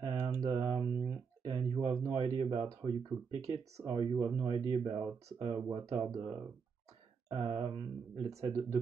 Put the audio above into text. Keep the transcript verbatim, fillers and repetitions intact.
And, um, and you have no idea about how you could pick it, or you have no idea about, uh, what are the, um, let's say the, the